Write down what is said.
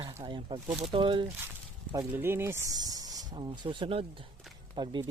Ayan, pagpuputol, paglilinis, ang susunod,.